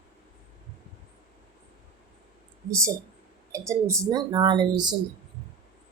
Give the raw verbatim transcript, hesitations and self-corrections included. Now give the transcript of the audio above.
Whistle எத்தனை விசில்னா நாலு whistle.